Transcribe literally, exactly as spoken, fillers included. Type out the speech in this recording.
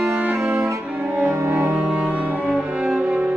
(no speech)